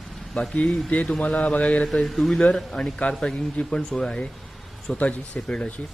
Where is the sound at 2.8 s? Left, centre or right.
Left.